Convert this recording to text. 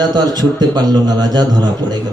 তো আর ছুটতে পারলো না, রাজা ধরা পড়ে গেল।